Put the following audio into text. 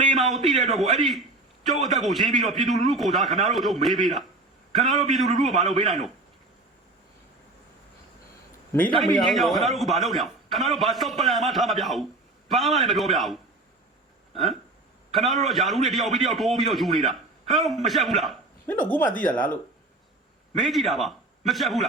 သေမှာကိုသိတဲ့အတွက်ကိုအဲ့ဒီကျုပ်အသက်ကိုရင်းပြီးတော့ပြည်သူလူထုကိုစားခင်ဗျားတို့ကျုပ်မေးပေးတာ။ခင်ဗျားတို့ပြည်သူလူထုကိုဘာလုပ်ပေးနိုင်တော့ မေးလို့မရ တိုင်းပြည်ငြိမ်းချမ်း ဘူး။ ခင်ဗျားတို့ကဘာလုပ်နေအောင်ခင်ဗျားတို့ဘာစောက်ပလန်မှထားမပြဘူး။ဘာမှလည်းမပြောပြဘူးဟမ်ခင်ဗျားတို့တော့ရာထူးတွေတယောက်ပြီးတယောက်တိုးပြီးတော့ယူနေတာခင်ဗျားတို့မရှက်ဘူးလား။ မင်းတို့ကူမှသိရလားလို့။ မေးကြည့်တာပါမရှက်ဘူးလား။